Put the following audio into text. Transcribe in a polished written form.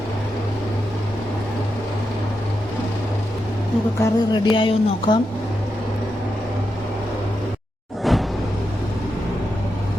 നമുക്ക് കറി റെഡിയായോ നോക്കാം.